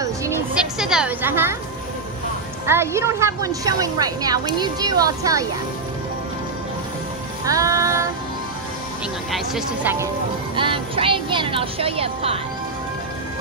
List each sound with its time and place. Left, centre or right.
0.7 s a woman's voice: centre
2.6 s a woman's voice: centre
7.4 s music: centre
9.3 s speech: centre
10.5 s a woman's voice: centre